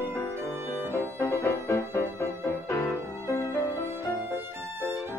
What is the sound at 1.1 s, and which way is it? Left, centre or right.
Music, left.